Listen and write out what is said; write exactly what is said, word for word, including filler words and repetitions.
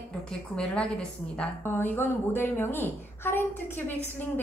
이렇게 구매를 하게 됐습니다. 어, 이거는 모델명이 하렌트 큐빅 sling.